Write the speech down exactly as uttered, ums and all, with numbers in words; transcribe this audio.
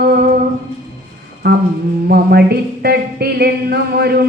അമ്മ മടിത്തട്ടിലെന്നും ഒരു.